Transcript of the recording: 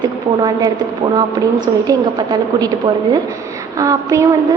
இடத்துக்கு போகணும், அந்த இடத்துக்கு போகணும் அப்படின்னு சொல்லிட்டு எங்கே பார்த்தாலும் கூட்டிகிட்டு போகிறது. அப்பயும் வந்து.